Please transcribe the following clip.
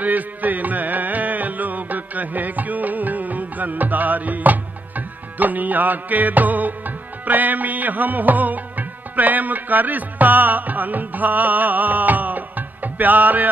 रिश्ते ने लोग कहें क्यों गंदारी। दुनिया के दो प्रेमी हम हो, प्रेम का रिश्ता अंधा। प्यार।